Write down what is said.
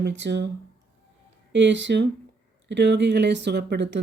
യേശു രോഗികളെ സുഖപ്പെടുത്തുന്നു.